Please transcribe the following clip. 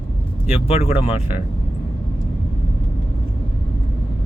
ఎవ్వడు కూడా మాట్లాడడు.